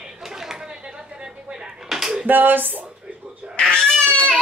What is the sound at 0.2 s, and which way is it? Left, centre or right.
Chatter, centre.